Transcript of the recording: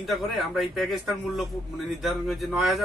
চিন্তা করে আমরা এই প্যাকেজটার মূল্য মানে নির্ধারণ করেছি 9,000।